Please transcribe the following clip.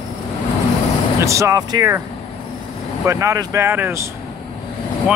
It's soft here, but not as bad as